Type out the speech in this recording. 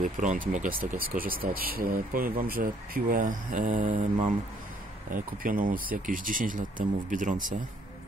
Prąd, mogę z tego skorzystać. Powiem Wam, że piłę mam kupioną z jakieś 10 lat temu w Biedronce.